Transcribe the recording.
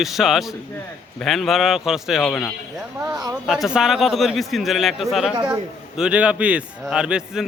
বিশ্বাস ভ্যান ভাড়া খরচটাই হবে না। আচ্ছা, চারা কত করে পিস কিনছিলেন? একটা চারা 2 টাকা পিস, আর বেচতেছেন?